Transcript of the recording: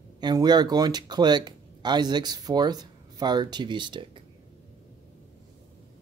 And we are going to click Isaac's fourth Fire TV Stick.